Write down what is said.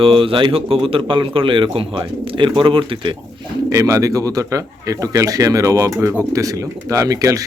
তো যাই হোক, কবুতর পালন করলে এরকম হয়। এর পরবর্তীতে এই মাদি কবুতরটা একটু ক্যালসিয়ামের অভাবে ভুগতেছিল, তা আমি